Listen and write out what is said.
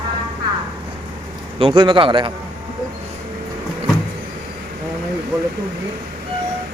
ค่ะ ลุงขึ้นมาก่อนก็ได้ครับ คนละตู้นี้